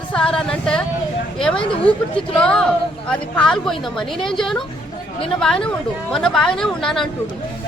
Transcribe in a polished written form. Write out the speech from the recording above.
Sir అని అంటే ఏమైంది, ఊపిరితిత్తులో అది పాలు పోయిందమ్మా, నేనేం చేయను, నిన్న బాగానే ఉండు, మొన్న బాగానే ఉన్నాను అంటుండు.